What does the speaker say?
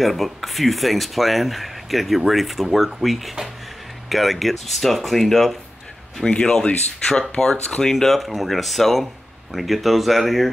Got a few things planned. Gotta get ready for the work week. Gotta get some stuff cleaned up. We're gonna get all these truck parts cleaned up and we're gonna sell them. We're gonna get those out of here.